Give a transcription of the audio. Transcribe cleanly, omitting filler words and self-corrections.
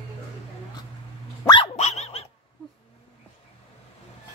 (no speech)